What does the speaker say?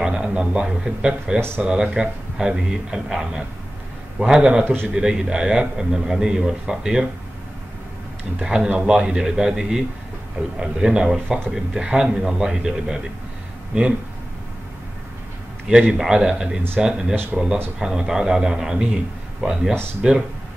على أن الله يحبك فيسر لك هذه الأعمال. وهذا ما ترشد إليه الآيات، أن الغني والفقير امتحان من الله لعباده، الغنى والفقر امتحان من الله لعباده. اثنين، يجب على الإنسان أن يشكر الله سبحانه وتعالى على نعمه وأن يصبر.